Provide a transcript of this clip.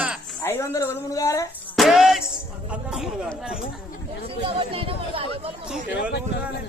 500 ఒలు మునగాలే. ఎవరు మునగాలి?